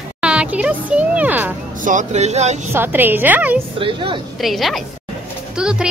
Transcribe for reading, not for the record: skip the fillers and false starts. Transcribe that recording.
Ah, que gracinha! Só R$ 3. Só R$ 3. R$ 3. R$ 3. Tudo